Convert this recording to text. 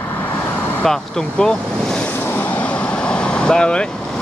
Par Stung Por. Bah ouais.